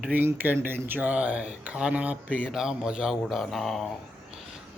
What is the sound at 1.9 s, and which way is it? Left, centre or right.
Speech, right.